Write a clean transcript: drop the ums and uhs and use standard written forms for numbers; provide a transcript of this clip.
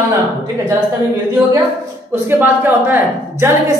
आपको, ठीक है, जल स्तर में वृद्धि हो गया। उसके बाद क्या होता है, जल के